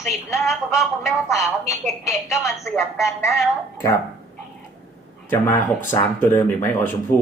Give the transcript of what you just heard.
10นะคะคุณพ่อคุณแม่ค่ะมีเด็กๆก็มาเสียบกันนะ ครับ จะมา63ตัวเดิมอีกไหมอชมพู่